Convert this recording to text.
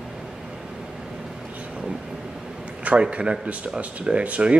So try to connect this to us today. So he